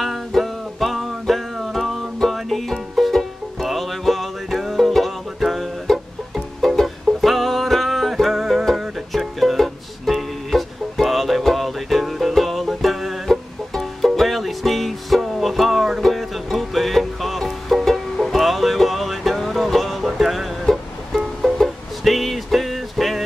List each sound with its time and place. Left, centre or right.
0.0 s music: centre